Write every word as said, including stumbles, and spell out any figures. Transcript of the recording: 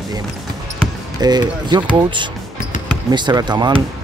Team. Uh, your coach, Mister Ataman,